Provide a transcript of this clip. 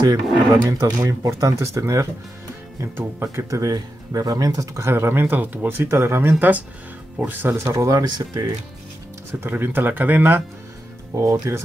Herramientas muy importantes tener en tu paquete de herramientas, tu caja de herramientas o tu bolsita de herramientas, por si sales a rodar y se te revienta la cadena o tienes.